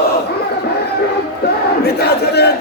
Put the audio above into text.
আমার ভাইয়ের রক্ত। পিতা যেতে।